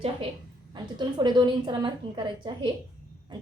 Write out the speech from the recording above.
आहे आणि तिथून पुढे 2 इंचाला मार्किंग करायचे आहे. आणि